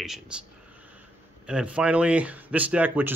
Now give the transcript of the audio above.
And then finally, this deck, which is